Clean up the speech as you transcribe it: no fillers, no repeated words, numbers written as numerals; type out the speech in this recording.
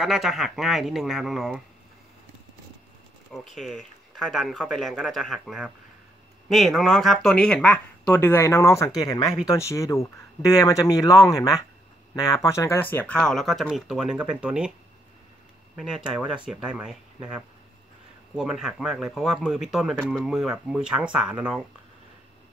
ก็น่าจะหักง่ายนิดนึงนะครับน้องๆ โอเค ถ้าดันเข้าไปแรงก็น่าจะหักนะครับ นี่น้องๆครับ ตัวนี้เห็นปะตัวเดือยน้องๆสังเกตเห็นไหมพี่ต้นชี้ดู เดือยมันจะมีร่องเห็นไหมนะครับเพราะฉะนั้นก็จะเสียบเข้าแล้วก็จะมีอีกตัวหนึ่งก็เป็นตัวนี้ ไม่แน่ใจว่าจะเสียบได้ไหมนะครับ กลัวมันหักมากเลยเพราะว่ามือพี่ต้นมันเป็นมือแบบมือช้างสารนะน้อง